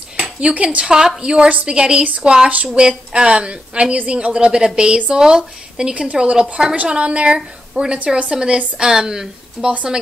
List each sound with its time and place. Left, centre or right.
0.2 s a woman's voice: right